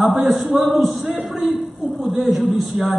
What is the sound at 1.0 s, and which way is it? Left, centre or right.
A man's voice, centre.